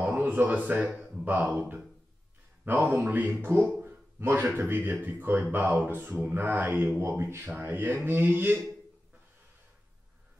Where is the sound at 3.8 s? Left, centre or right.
Right.